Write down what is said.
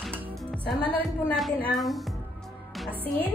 Sama na rin po natin ang asin.